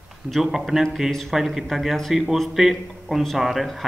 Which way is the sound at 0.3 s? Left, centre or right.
Centre.